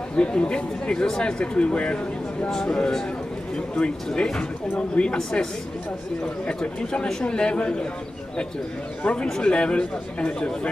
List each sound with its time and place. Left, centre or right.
0.1 s speech: left
2.5 s speech: centre
9.0 s speech: left